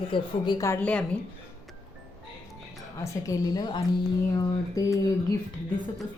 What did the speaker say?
फुगे काढले आम्ही, असं केलेलं. आणि ते गिफ्ट दिसतच.